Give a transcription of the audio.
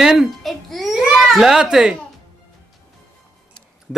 3.